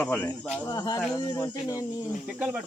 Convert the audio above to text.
ఓహో, నువ్వు ఈడుంటే నేను.